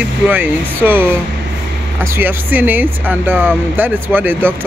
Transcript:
Growing. So as you have seen it, and that is what the doctor.